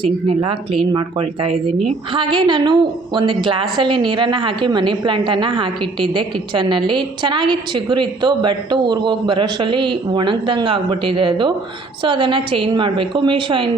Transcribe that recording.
ಸಿಂಕ್ನೆಲ್ಲ clean ಮಾಡ್ಕೊಳ್ತಾ ಇದ್ದೀನಿ. ಹಾಗೆ ನಾನು ಒಂದು ಗ್ಲಾಸಲ್ಲಿ ನೀರನ್ನು ಹಾಕಿ ಮನಿ ಪ್ಲ್ಯಾಂಟನ್ನು ಹಾಕಿಟ್ಟಿದ್ದೆ ಕಿಚನ್ನಲ್ಲಿ. ಚೆನ್ನಾಗಿ ಚಿಗುರಿತ್ತು, ಬಟ್ ಊರಿಗೆ ಹೋಗಿ ಬರೋಷ್ಟರಲ್ಲಿ ಒಣಗ್ದಂಗೆ ಆಗ್ಬಿಟ್ಟಿದೆ ಅದು. ಸೊ ಅದನ್ನು ಚೇಂಜ್ ಮಾಡಬೇಕು. ಮೀಶೋಯಿಂದ.